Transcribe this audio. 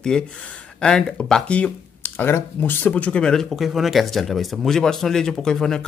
है। एंड बाकी अगर आप मुझसे पूछो कि मेरा जो पोको फ़ोन है कैसे चल रहा है भाई साहब, मुझे पर्सनली जो पोको फ़ोन है।